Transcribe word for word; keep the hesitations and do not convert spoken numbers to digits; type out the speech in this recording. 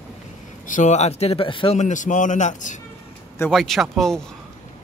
So I did a bit of filming this morning at the Whitechapel.